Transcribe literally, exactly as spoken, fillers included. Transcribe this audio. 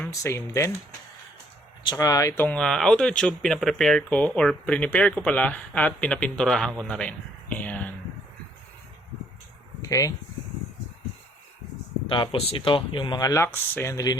Same din. Tsaka itong uh, outer tube, pinaprepare ko or prepare ko pala at pinapinturahan ko na rin. Ayan. Okay. Tapos ito, yung mga locks, ayan, nilinis.